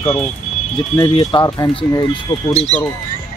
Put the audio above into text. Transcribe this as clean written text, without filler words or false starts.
करो, जितने भी ये तार फेंसिंग है इसको पूरी करो।